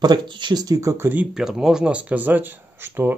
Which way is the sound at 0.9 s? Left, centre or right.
Right.